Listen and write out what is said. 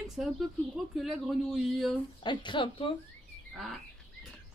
C'est un peu plus gros que la grenouille. Un crapaud. Ah.